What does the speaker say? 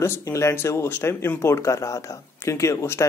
England से वो उस टाइम इंपोर्ट कर रहा था, क्योंकि उस टाइम।